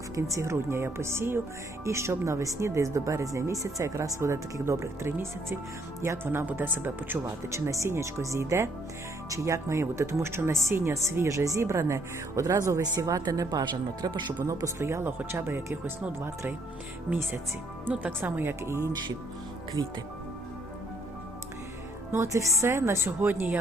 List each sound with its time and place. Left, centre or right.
0.2 s speech: right
7.5 s speech: right
13.5 s speech: right
14.8 s speech: right
17.9 s speech: right
22.1 s speech: right